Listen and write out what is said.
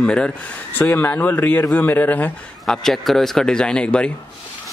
Mirror. सो ये manual rear view mirror है, आप चेक करो इसका डिज़ाइन एक बारी।